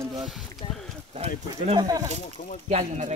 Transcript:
Que alguien me